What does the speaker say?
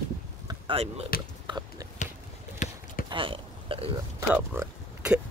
I'm a Republican. I'm a Republican.